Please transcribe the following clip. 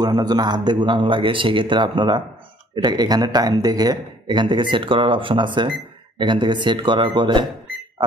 ঘোরানোর জন্য হাত দিয়ে ঘোরানো লাগে, সেক্ষেত্রে আপনারা এটা এখানে টাইম দেখে এখান থেকে সেট করার অপশন আছে। এখান থেকে সেট করার পরে।